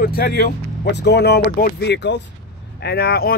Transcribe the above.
Tell you what's going on with both vehicles. And on